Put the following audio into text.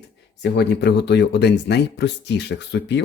Сьогодні приготую один з найпростіших супів.